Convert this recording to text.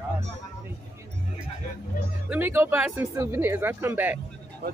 Let me go buy some souvenirs. I'll come back.